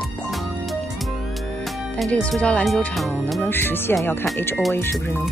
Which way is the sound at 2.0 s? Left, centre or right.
Centre.